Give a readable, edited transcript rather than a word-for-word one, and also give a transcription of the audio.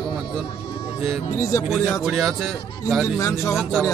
একজন যে ব্রিজে পড়ে আছে, ইঞ্জিন ভ্যান সহ।